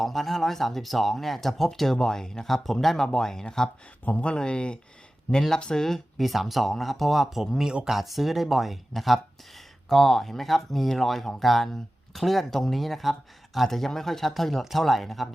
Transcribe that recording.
2532 เนี่ยจะพบเจอบ่อยนะครับ ผมได้มาบ่อยนะครับ ผมก็เลยเน้นรับซื้อปี 32 นะครับ เพราะว่าผมมีโอกาสซื้อได้บ่อยนะครับ ก็เห็นไหมครับ มีรอยของการเคลื่อนตรงนี้นะครับ อาจจะยังไม่ค่อยชัดเท่าไหร่นะครับ